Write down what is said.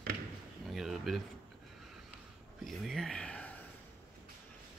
I get a little bit of video here.